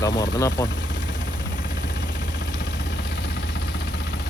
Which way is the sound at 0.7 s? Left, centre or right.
Left.